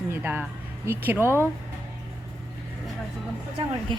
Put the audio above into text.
입니다. 2kg. 제가 지금 포장을 이렇게.